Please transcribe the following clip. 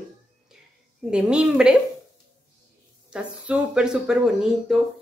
De mimbre. Está súper, súper bonito.